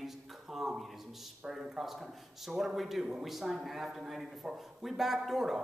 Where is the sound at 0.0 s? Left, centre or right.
Centre.